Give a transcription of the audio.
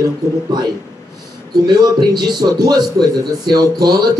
Como pai. Com meu aprendi só duas coisas, a ser alcoólatra.